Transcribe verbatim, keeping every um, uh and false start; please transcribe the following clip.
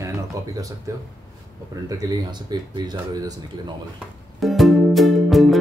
और कॉपी कर सकते हो, और प्रिंटर के लिए यहाँ से पेज पेज डालो, इधर से निकले नॉर्मल।